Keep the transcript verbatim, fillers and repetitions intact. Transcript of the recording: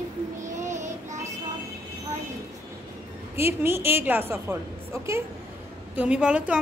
Give me a glass of Horlicks. Give me a glass of Horlicks, okay. তুমি বলো তো।